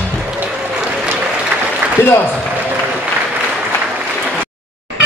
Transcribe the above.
Kiitos.